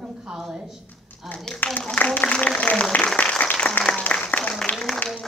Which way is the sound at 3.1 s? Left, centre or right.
Left.